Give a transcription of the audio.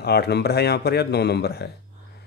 8 number है यहाँ पर या 9 नंबर है।